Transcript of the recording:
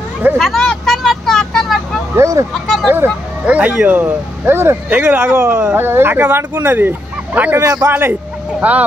అయ్యో ఎగురు అగో అక్క పండుకున్నది, అక్క మీద బాలై.